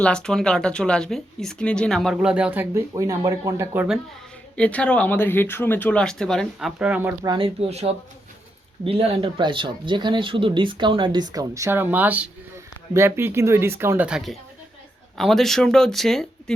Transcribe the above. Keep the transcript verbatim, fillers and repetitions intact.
Last one কালারটা চলে আসবে। স্ক্রিনে যে নাম্বারগুলো দেওয়া থাকবে, ওই নাম্বারে কন্ট্যাক্ট করবেন। এছাড়াও আমাদের হেডরুমে চলে আসতে পারেন আপনারা, আমার প্রাণের প্রিয় shop Billal enterprise shop, যেখানে শুধু ডিসকাউন্ট আর ডিসকাউন্ট, সারা মাস ব্যাপী কিন্তু এই ডিসকাউন্টটা থাকে। আমাদের শোরুমটা হচ্ছে।